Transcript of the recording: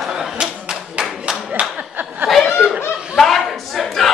Thank you. Now I can sit down.